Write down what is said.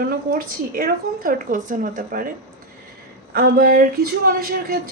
জন্য করছি, এরকম থার্ড কোশ্চেন হতে পারে। আবার কিছু মানুষের ক্ষেত্রে।